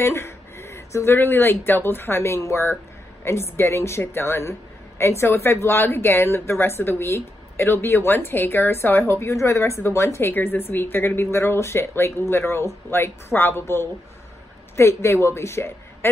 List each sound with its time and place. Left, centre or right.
0.0 s a woman's voice: left